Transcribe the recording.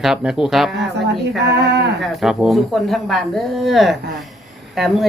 ครับแม่ครูครับ ค่ะ สวัสดีค่ะ สวัสดีค่ะ ครับผม ทุกคนทั้งบ้านเด้อ ค่ะ แต่เมื่อ